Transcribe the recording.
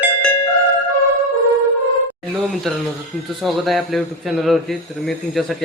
Hello मित्रांनो, तर तुमचं स्वागत आहे आपल्या यूट्यूब चॅनलवरती. तर मी तुमच्यासाठी.